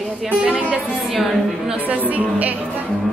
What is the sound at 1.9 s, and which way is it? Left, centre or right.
Speech, right.